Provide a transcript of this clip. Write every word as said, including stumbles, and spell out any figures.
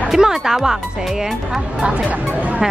點解係打橫寫嘅？嚇，打直㗎。係。